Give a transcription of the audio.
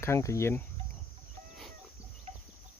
ข้างจะเย็น